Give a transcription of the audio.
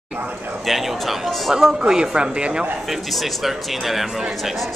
Daniel Thomas. What local are you from, Daniel? 5613 at Amarillo, Texas.